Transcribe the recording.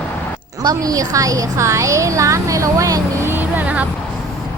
บะหมี่ไข่ขายร้านในละแวกนี้ด้วยนะครับ